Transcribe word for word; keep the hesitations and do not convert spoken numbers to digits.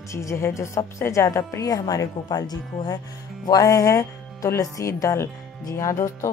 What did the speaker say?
चीज़ है जो सबसे ज़्यादा प्रिय हमारे गोपाल जी को है, वह है तुलसी दल। जी हाँ दोस्तों।